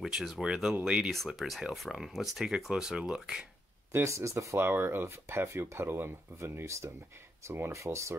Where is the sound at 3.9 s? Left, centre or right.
Right.